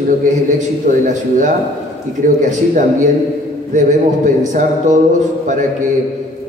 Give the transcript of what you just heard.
Sino que es el éxito de la ciudad, y creo que así también debemos pensar todos para que